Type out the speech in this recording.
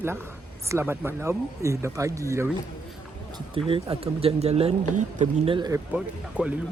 Lah, selamat malam. Eh, dah pagi dah weh. Kita akan berjalan-jalan di Terminal Airport Kuala Lumpur.